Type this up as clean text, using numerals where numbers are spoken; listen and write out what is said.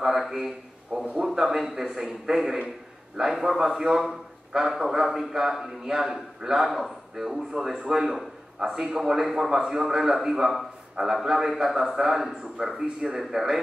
Para que conjuntamente se integre la información cartográfica lineal, planos de uso de suelo, así como la información relativa a la clave catastral, superficie de terreno.